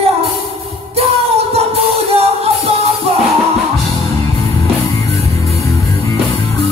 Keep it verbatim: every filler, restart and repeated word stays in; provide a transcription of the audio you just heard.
Kau tak punya apa-apa.